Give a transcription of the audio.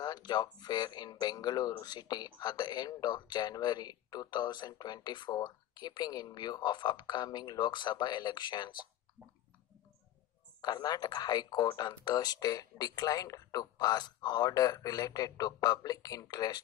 Job Fair in Bengaluru city at the end of January 2024, keeping in view of upcoming Lok Sabha elections. Karnataka High Court on Thursday declined to pass order related to public interest.